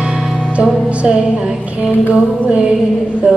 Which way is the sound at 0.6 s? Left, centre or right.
Right.